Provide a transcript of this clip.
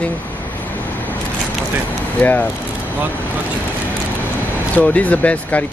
Okay. Yeah. Not cheap. So this is the best curry.